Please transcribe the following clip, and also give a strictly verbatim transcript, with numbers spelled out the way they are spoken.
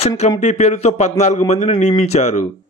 Committee పేరుతో పద్నాలుగు మందిని నియమించారు.